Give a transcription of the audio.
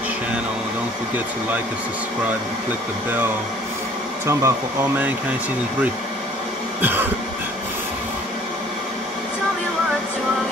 Channel. Don't forget to like and subscribe and click the bell. Talking about For All Mankind Season 3. Tell me what's wrong.